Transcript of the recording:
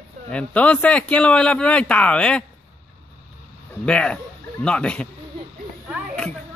Entonces, ¿quién lo baila primero? Ahí está, ¿ve? Ve. No, ve.